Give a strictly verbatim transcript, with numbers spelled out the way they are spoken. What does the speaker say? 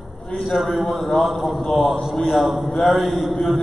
Please, everyone, a round of applause. We have very beautiful.